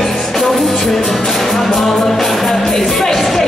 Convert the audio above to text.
No trouble, I'm all about that bass, bass, bass.